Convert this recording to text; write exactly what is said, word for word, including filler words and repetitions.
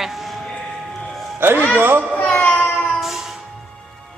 There you go.